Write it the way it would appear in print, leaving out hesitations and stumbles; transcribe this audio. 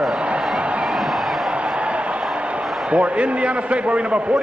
For Indiana State, wearing number